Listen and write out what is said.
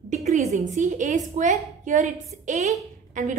decreasing. See, a square, here it's a and we